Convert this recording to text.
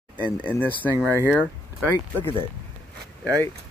And this thing right here, right? Look at that, right?